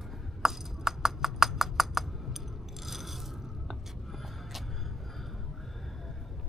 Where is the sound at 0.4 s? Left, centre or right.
Centre.